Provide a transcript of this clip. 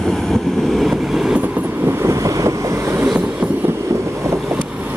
(no speech)